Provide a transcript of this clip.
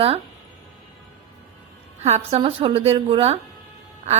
Half চামচ হলুদের গুঁড়া।